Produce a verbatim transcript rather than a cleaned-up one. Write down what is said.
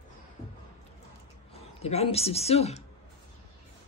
دابا نبسبسوه.